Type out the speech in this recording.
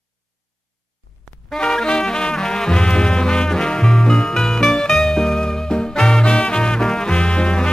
(no speech)